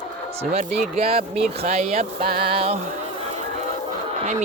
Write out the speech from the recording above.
สวัสดีครับ มีไข่หรือเปล่า ไม่มี.